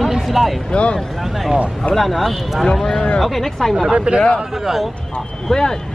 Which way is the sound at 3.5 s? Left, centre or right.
Centre.